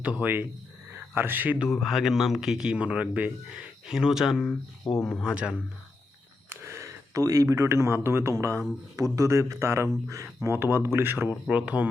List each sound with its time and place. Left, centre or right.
0.0 s speech: right
1.5 s speech: centre
3.8 s speech: centre
6.5 s speech: right
10.5 s speech: right
11.4 s speech: centre